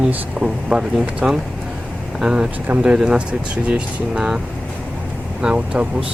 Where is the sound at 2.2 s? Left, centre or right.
Centre.